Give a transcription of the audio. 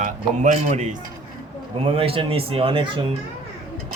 বোম্বাই মরিচ, বোম্বাই মরিচটা নিছি অনেক।